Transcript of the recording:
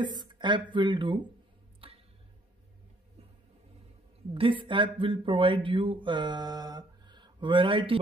This app will do. This app will provide you variety.